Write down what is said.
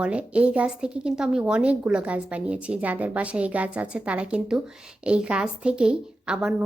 বলে। এই গাছ থেকে কিন্তু আমি অনেকগুলো গাছ বানিয়েছি। যাদের বাসায় এই গাছ আছে তারা কিন্তু এই গাছ থেকেই আবার।